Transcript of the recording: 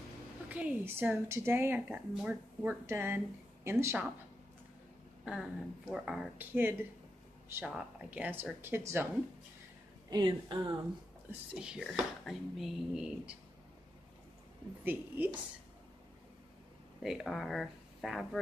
Okay, so today I've gotten more work done in the shop for our kid shop, I guess, or KidZone. And let's see here. I made these. They are fabric.